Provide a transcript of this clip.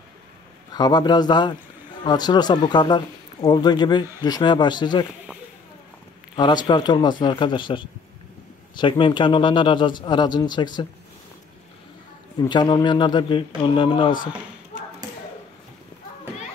Hava biraz daha açılırsa bu karlar olduğu gibi düşmeye başlayacak. Araç pert olmasın arkadaşlar. Çekme imkanı olanlar aracını çeksin. İmkanı olmayanlar da bir önlemini alsın.